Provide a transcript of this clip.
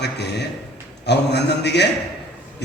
ಅವನು ನನ್ನೊಂದಿಗೆ.